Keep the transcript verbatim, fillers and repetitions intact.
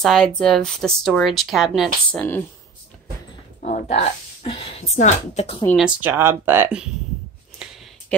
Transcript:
Sides of the storage cabinets and all of that. It's not the cleanest job, but